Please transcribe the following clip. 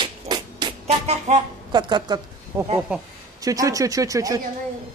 Cắt, cắt, cắt. Cut, cut, cut. Oh, oh, oh. Чуть-чуть, чуть-чуть, чуть-чуть.